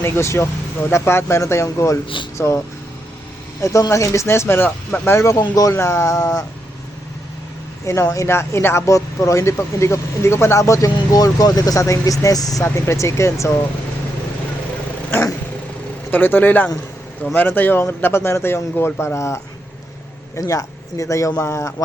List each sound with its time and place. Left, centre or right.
0.0 s speech: left
5.4 s speech: left
5.7 s speech: left
8.1 s speech: left
12.6 s speech: left
16.1 s speech: left